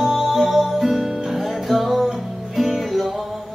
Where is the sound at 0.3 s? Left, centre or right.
Centre.